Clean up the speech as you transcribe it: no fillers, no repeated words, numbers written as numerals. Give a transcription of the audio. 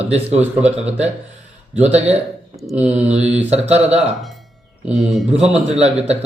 ಮಧ್ಯಸ್ಥಿಕೆ ವಹಿಸ್ಕೊಳ್ಬೇಕಾಗುತ್ತೆ. ಜೊತೆಗೆ ಈ ಸರ್ಕಾರದ ಗೃಹ ಮಂತ್ರಿಗಳಾಗಿರ್ತಕ್ಕಂಥ.